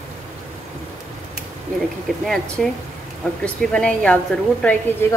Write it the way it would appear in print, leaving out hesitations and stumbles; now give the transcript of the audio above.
ये देखिए कितने अच्छे और क्रिस्पी बने। ये आप ज़रूर ट्राई कीजिएगा।